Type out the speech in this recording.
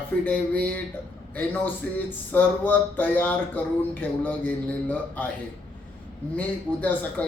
Affidavit, NOC सर्व तयार करून ठेवलं गेलेलं आहे. मी उद्या सकाळी.